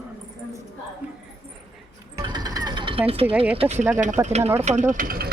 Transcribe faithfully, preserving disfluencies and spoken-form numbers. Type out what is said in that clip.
Friends, ಈಗ ಏಕಶಿಲಾ ಗಣಪತಿನ ನೋಡಿಕೊಂಡು.